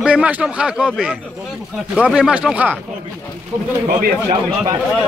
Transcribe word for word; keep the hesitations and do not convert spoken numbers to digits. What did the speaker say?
קובי, מה שלומך, קובי? קובי, מה שלומך? קובי, אפשר משפט?